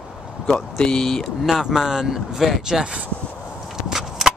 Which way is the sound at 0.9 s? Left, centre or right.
Centre.